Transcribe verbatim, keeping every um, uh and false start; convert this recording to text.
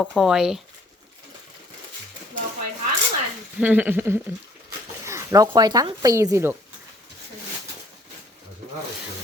คอย รอคอยทั้งวัน รอคอยทั้งปีสิลูก Ai se on.